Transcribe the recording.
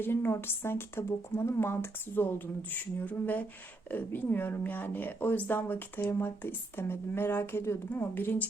Gecenin ortasından kitap okumanın mantıksız olduğunu düşünüyorum ve bilmiyorum yani, o yüzden vakit ayırmak da istemedim. Merak ediyordum ama birinci